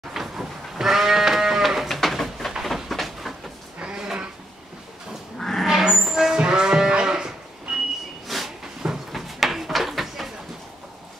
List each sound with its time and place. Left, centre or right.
0.1 s sheep: centre
2.6 s a sound: centre
3.8 s a sound: centre
5.4 s vehicle: centre
5.7 s livestock: centre
8.3 s drawer open or close: centre